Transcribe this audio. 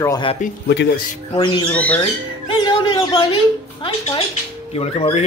You're all happy. Look at that springy little bird. Hello, little buddy. Hi, Spike. Do you want to come over here?